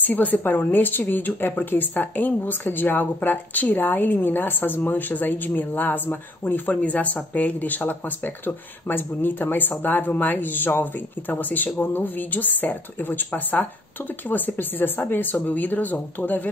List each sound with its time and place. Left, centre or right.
0.0 s a woman's voice: left
6.8 s a woman's voice: left
14.3 s a woman's voice: left